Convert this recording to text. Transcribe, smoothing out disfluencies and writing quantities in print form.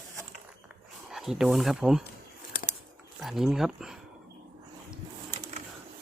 นี่โดนครับผม ปลานิลครับ